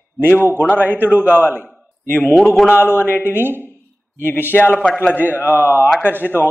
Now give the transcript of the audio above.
నీవు గుణరహితుడు కావాలి. ఈ మూడు గుణాలు అనేటివి ఈ విషయాల పట్ల ఆకర్షితం.